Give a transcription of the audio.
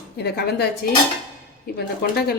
இதை கலந்தாச்சு. இப்போ இந்த கொண்டக்கடலை.